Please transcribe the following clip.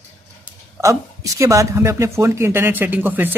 अब इसके बाद हमें अपने फ़ोन की इंटरनेट सेटिंग को फिर से